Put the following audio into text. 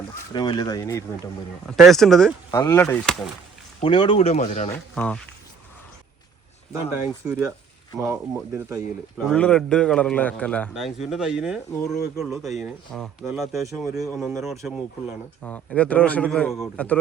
ഇത്രയും വലിയ തൈന് 250 രൂപ. ടേസ്റ്റ് ഉണ്ടത്? നല്ല ടേസ്റ്റ് ആണ്. പുളിയോട് കൂടിയ മധുരാണ്. ഇതാണ് ഡാങ് സൂര്യ ഇതിന്റെ തയ്യല്. ഫുള്ള് റെഡ് കളറുള്ള ചക്കല്ലേ? ഡാങ് സൂര്യന്റെ തയ്യിന് 100 രൂപയ്ക്കുള്ളൂ തയ്യിന്. ഇതെല്ലാം അത്യാവശ്യം ഒരു 1.5 വർഷം മൂപ്പുള്ളതാണ്. ഇത് എത്ര വർഷം എടുത്ത്? എത്ര?